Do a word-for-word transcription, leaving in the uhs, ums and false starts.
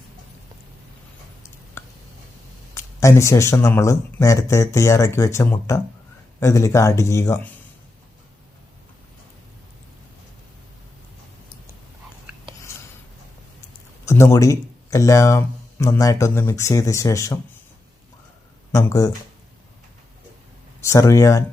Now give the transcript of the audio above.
അതിനുശേഷം നമ്മൾ നേരത്തെ തയ്യാറാക്കി വെച്ച മുട്ട ഇതിലേക്ക് ആഡ് ചെയ്യുക. ഒന്നും കൂടി എല്ലാം നന്നായിട്ടൊന്ന് മിക്സ് ചെയ്ത ശേഷം നമുക്ക് സെർവ് ചെയ്യാൻ.